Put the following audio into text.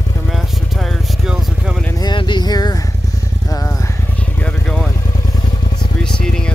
Her master tire skills are coming in handy here. She got her going. It's reseeding.